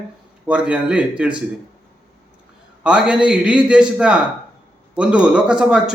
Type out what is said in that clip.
ವರದಿಯಲ್ಲಿ ತಿಳಿಸಿದೆ. ಹಾಗೆಯೇ ಇಡೀ ದೇಶದ ಒಂದು ಲೋಕಸಭಾ.